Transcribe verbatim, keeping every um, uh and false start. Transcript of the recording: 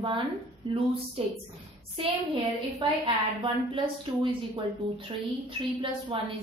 one loose sticks. Same here, if I add one plus two is equal to three, three plus one is